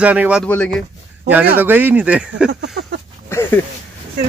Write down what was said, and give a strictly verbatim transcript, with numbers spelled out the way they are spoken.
जाने के बाद बोलेंगे यहाँ से तो गए ही नहीं थे।